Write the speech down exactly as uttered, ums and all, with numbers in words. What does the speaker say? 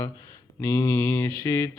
নিশীথ।